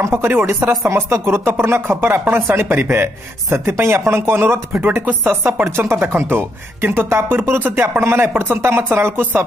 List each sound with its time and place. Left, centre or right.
0.1 s speech: right
0.8 s speech: right